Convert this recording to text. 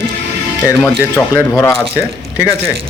এর মধ্যে চকলেট ভরা আছে, ঠিক আছে।